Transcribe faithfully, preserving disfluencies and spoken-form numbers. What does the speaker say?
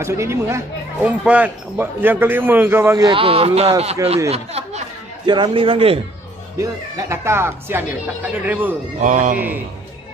Maksudnya lima lah. Empat, yang kelima kau panggil aku. Last sekali. Cik Ramli panggil? Dia nak datang, kesian dia. Tak, tak ada driver. Oh. Sakit.